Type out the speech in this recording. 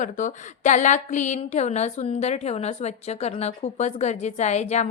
करतो त्याला क्लीन ठेवणं, सुंदर ठेवणं, स्वच्छ करणं खूपच गरजेचं आहे. ज्यामुळे.